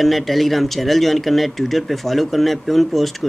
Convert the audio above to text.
करना है, Telegram channel join करना है, ट्विटर पे फॉलो करना है, पिन पोस्ट को।